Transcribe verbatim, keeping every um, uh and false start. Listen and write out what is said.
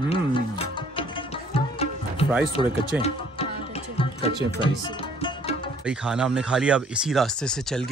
Fries थोड़े कच्चे हैं, कच्चे फ्राइज। भाई खाना हमने खा लिया, अब इसी रास्ते से चल।